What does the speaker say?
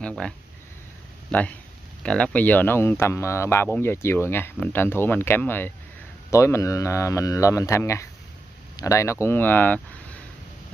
Các bạn. Đây, cá lóc bây giờ nó cũng tầm 3-4 giờ chiều rồi nha. Mình tranh thủ mình kém rồi tối mình lên mình thăm nha. Ở đây nó cũng.